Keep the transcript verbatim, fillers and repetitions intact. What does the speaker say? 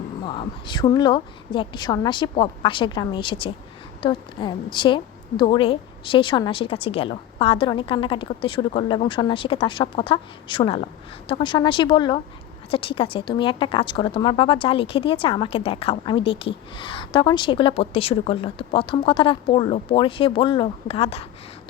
শুনলো যে একটি সন্ন্যাসী পাশের গ্রামে এসেছে। তো সে দৌড়ে সেই সন্ন্যাসীর কাছে গেল। পা ধরে অনেক কান্নাকাটি করতে শুরু করলো এবং সন্ন্যাসীকে তার সব কথা শোনালো। তখন সন্ন্যাসী বলল, আচ্ছা ঠিক আছে, তুমি একটা কাজ করো, তোমার বাবা যা লিখে দিয়েছে আমাকে দেখাও, আমি দেখি। তখন সেগুলো পড়তে শুরু করলো। তো প্রথম কথাটা পড়লো, পড়ে সে বলল, গাধা।